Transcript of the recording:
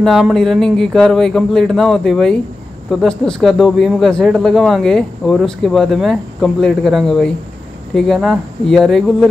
ना अपनी रनिंग की कार्रवाई कंप्लीट ना होती भाई तो 10-10 का दो बीम का सेट लगवाएंगे और उसके बाद में कंप्लीट करांगे भाई, ठीक है ना। या रेगुलर।